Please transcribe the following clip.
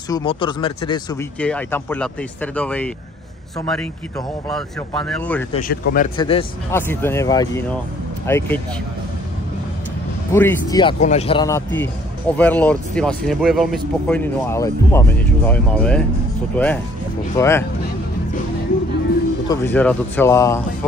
Motor z Mercedesu, vidíte aj tam podľa tej stredovej somarinky toho ovládacieho panelu, že to je všetko Mercedes. Asi to nevadí, no. Aj keď puristi ako náš hranatý Overlord s tým asi nebude veľmi spokojný, no ale tu máme niečo zaujímavé. Co to je? Co to je? Toto vyzerá docela.